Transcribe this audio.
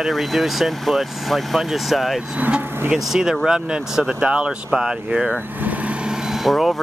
To reduce inputs like fungicides. You can see the remnants of the dollar spot here. We're over.